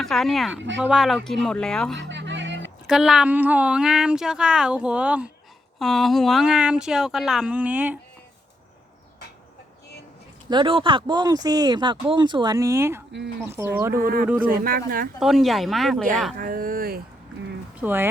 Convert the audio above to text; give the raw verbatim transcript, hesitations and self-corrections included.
คะเนี่ย เพราะว่าเรากินหมดแล้ว กระหลำห่องามเชียวค่ะ โอ้โห ห่อหัวงามเชียวกระหลำตรงนี้ แล้วดูผักบุ้งสิผักบุ้งสวนนี้ โอ้โห ดูดูดูดู สวยมากนะ ต้นใหญ่มากเลยอะ ต้นใหญ่ค่ะเอ้ยอืม สวย.